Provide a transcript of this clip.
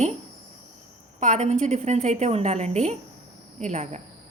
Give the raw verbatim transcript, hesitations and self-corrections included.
పాదం నుంచి డిఫరెన్స్ అయితే ఉండాలండి ఇలాగా.